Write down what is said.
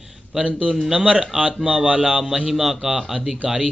परंतु नम्र आत्मा वाला महिमा का अधिकारी।